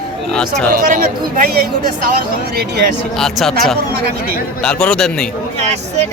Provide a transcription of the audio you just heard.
আচ্ছা। চট্টগ্রামে দুই ভাই এই গোটে চাওয়ার জন্য রেডি হয়েছে। আচ্ছা, আচ্ছা। তারপর ওনাকে আমি দেই। তারপরও দেননি? উনি আসছে।